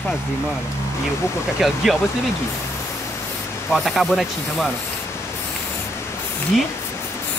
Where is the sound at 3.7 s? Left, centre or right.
Centre.